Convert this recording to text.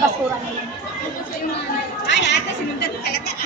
Basura na yun. Ay, ate, sinundan talaga.